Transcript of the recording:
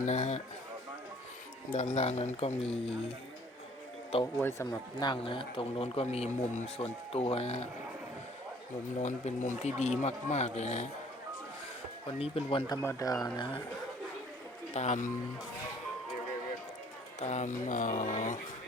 นะฮะ ด้านล่างนั้นก็มี โต๊ะไว้สำหรับนั่งนะ ตรงโน้นก็มีมุมส่วนตัวนะฮะ มุมโน้นเป็นมุมที่ดีมากๆเลยนะ วันนี้เป็นวันธรรมดานะฮะ ตาม